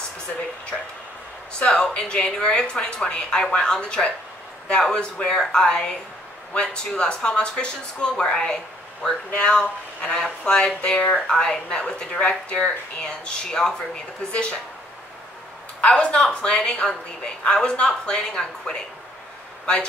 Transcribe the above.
Specific trip. So in January of 2020, I went on the trip. That was where I went to Las Palmas Christian School, where I work now, and I applied there. I met with the director and she offered me the position. I was not planning on leaving. I was not planning on quitting my